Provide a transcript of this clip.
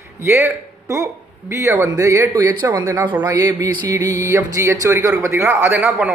A to பியை வந்து A to ஹெச்சை வந்து என்ன சொல்லலாம், A B C D E F G H வரைக்கும் இருக்குது பார்த்தீங்களா. அதை என்ன பண்ணுவோம்?